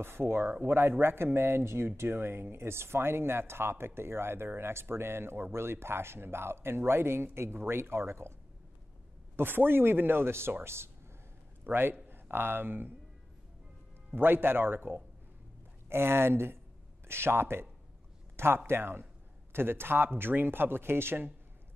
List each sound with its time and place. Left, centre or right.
0.0 s speech: right
9.4 s speech: right
11.6 s a man's voice: right
14.1 s speech: right
15.9 s speech: right
18.3 s a sound: right
18.7 s speech: right